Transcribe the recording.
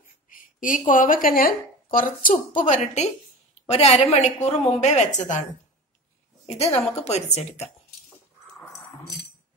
ഈ കോവക്ക ഞാൻ കുറച്ച് ഉപ്പ് പുരട്ടി ഒരു അരമണിക്കൂർ മുമ്പേ വെച്ചതാണ്. ഇത് നമുക്ക് പൊരിച്ചെടുക്കാം.